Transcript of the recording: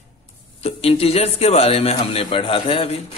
तो इंटीजर्स के बारे में हमने पढ़ा था अभी।